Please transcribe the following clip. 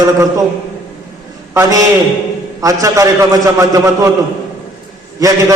करतो आणि आजच्या कार्यक्रमाच्या माध्यमातून या ठिकाणी.